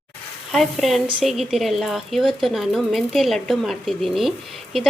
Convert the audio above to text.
Hi friends, ಹೇಗಿದ್ದೀರಲ್ಲ? ಇವತ್ತು ನಾನು ಮೆಂತ್ಯ ಲಡ್ಡು ಮಾಡ್ತಿದ್ದೀನಿ.